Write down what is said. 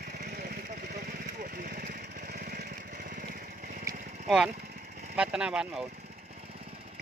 អូនបាត់តាណាបានមក?